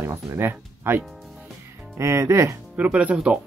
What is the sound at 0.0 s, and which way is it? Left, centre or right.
Speech, right.